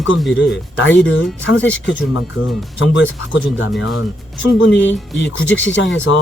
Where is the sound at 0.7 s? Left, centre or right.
Left.